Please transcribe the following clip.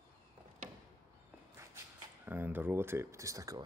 And a roll of tape to stick it on.